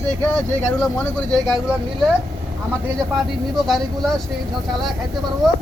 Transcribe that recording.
দেখে যে গাড়িগুলো মনে করি যে গাড়িগুলো নিলে আমার থেকে যে পার্টি নিব গাড়িগুলো সেই চালায় খাইতে পারবো।